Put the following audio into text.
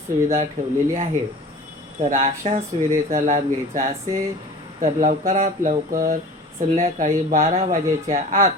सुविधा ठेवलेली आहे. तर अशा सुविधेचा लाभ घ्यायचा असेल तर लवकरात लवकर संध्याकाळी 12 वाजेच्या आत.